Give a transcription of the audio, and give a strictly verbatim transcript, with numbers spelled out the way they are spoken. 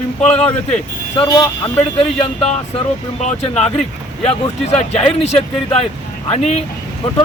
पिंपळगाव येथे सर्व आंबेडकरी जनता, सर्व पिंपळगावचे नागरिक या गोष्टीचा जाहीर निषेध करीत आहेत आणि कठोर.